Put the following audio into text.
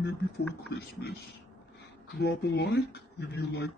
Before Christmas. Drop a like if you like.